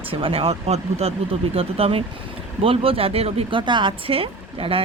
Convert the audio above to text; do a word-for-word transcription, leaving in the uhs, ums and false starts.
মানে অদ্ভুত অদ্ভুত অভিজ্ঞতা। তো আমি বলবো যাদের অভিজ্ঞতা আছে, যারা।